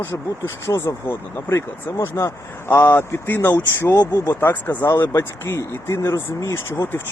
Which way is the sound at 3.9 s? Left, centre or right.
Left.